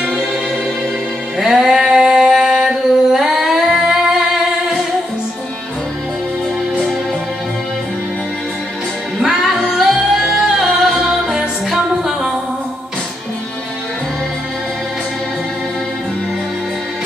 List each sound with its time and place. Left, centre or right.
1.4 s singing: centre
9.2 s music: centre